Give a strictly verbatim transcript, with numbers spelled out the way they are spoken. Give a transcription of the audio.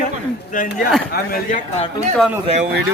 સંજય, આ મેલિયા કાર્ટૂન ચાલુ થાય.